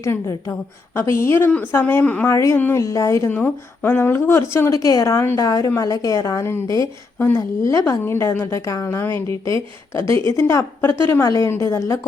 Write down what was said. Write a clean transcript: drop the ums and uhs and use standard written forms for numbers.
ഉണ്ട് കേട്ടോ. അപ്പോൾ ഈ ഒരു സമയം മഴയൊന്നും ഇല്ലായിരുന്നു. അപ്പോൾ നമ്മൾക്ക് കുറച്ചങ്ങോട്ട് കയറാനുണ്ട്, ആ ഒരു മല കയറാനുണ്ട്. അപ്പോൾ നല്ല ഭംഗിയുണ്ടായിരുന്നു കേട്ടോ കാണാൻ വേണ്ടിയിട്ട്. അത് ഇതിന്റെ അപ്പുറത്തൊരു മലയുണ്ട്, നല്ല.